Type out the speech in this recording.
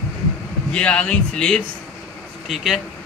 ये आ गई स्लीव्स, ठीक है।